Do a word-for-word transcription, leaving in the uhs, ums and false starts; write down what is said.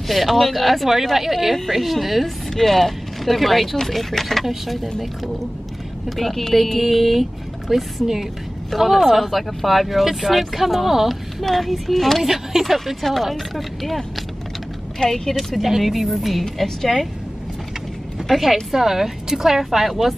No, Oh, I was worried about your air fresheners. Yeah. Look at Rachel's air fresheners. No, show them, they're cool. We've got Biggie. Biggie. Where's Snoop? oh, The one that smells like a five-year-old. Did Snoop come off? No, he's here. Oh, he's up, he's up the top. Just, yeah. Okay, hit us with your movie review, S J. Okay, so to clarify, it was